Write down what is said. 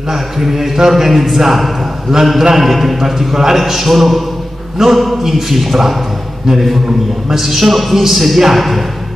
La criminalità organizzata, l''ndrangheta in particolare, sono non infiltrate nell'economia, ma si sono insediate.